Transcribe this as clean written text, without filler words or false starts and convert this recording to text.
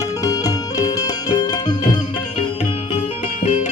(no speech)